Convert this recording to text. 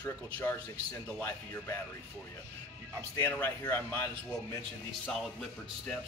Trickle charge and extend the life of your battery for you. I'm standing right here. I might as well mention these solid Lippert steps.